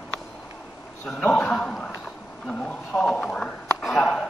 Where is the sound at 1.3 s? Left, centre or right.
Centre.